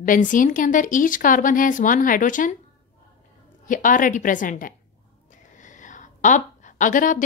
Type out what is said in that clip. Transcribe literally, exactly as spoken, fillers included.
Benzene के अंदर each carbon has one hydrogen, ये ऑलरेडी प्रेजेंट है। अब अगर आप।